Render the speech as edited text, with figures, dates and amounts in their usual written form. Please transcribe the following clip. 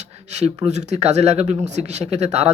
সেই প্রযুক্তির কাজে লাগাবে এবং চিকিৎসা ক্ষেত্রে তারা।